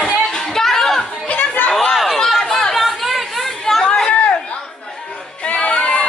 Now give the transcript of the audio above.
Gago! Wow. Vlogger! Vlogger!